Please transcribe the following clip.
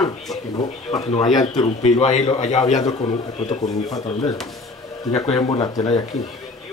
Para que no vaya a interrumpirlo ahí, allá hablando de pronto con un pantalón de eso. Entonces ya cogemos la tela de aquí.